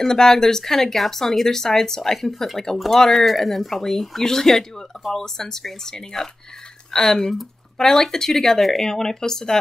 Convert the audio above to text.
In the bag, there's kind of gaps on either side, so I can put like a water, and then probably, usually I do a bottle of sunscreen standing up. But I like the two together, and when I posted that